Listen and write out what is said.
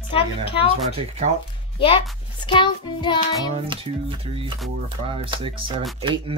It's time to count. Just want to take a count? Yep, it's counting time. 1, 2, 3, 4, 5, 6, 7, 8 in